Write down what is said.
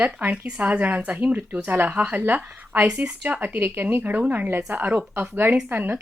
आणखी सहा जणांचाही मृत्यू झाला. हा हल्ला आयसिसच्या अतिरेक्यांनी घडवून आणल्याचा आरोप अफगाणिस्ताननं.